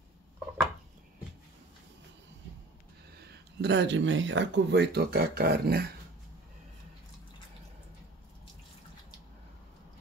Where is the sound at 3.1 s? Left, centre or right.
Right.